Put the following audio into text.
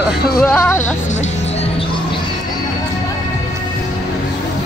Uah, lass mich.